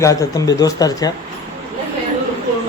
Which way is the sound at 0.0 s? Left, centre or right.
Centre.